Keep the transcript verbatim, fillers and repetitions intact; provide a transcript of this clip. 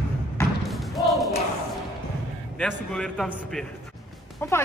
Boa! Nessa o goleiro tava esperto. Vamos fazer.